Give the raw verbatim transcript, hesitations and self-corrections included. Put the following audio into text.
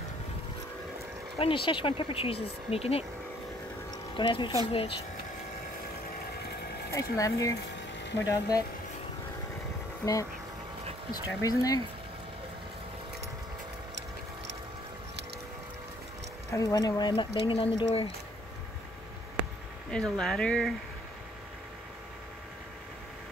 One of the Szechuan pepper trees is making it. Don't ask me which one's which. Alright, some lavender, more dog butt, mint, there's strawberries in there. Probably wondering why I'm up banging on the door. There's a ladder.